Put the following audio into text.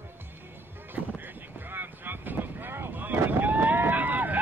Here she comes, dropping some lower.